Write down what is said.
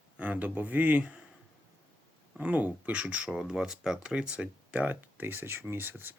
Добові. Ну, пишуть, що 25-35 тисяч в місяць.